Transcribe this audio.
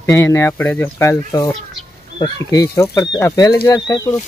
એને આપણે જો કાલ તો પછી ઘી ચોપડ, આ પહેલી જ વાર ચોપડું.